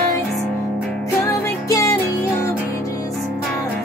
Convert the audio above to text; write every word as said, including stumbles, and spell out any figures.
Come again and you'll be just fine.